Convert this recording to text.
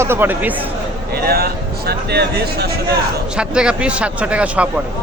কত পড়ে পিস? এটা 60 টাকা পিস, 700 টাকা। 60 টাকা পিস, 700 টাকা শ পড়ে।